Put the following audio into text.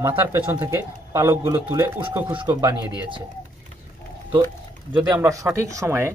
মাথার পেছন থেকে পালকগুলো তুলে উস্কো খুস্কো বানিয়ে দিয়েছে। তো যদি আমরা সঠিক সময়ে